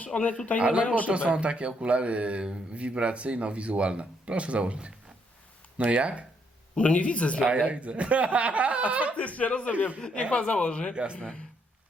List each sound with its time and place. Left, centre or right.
0.0 s speech: left
0.6 s a man's voice: right
6.7 s speech: left
7.4 s speech: right
9.1 s speech: left
10.9 s a man's voice: right
11.2 s speech: centre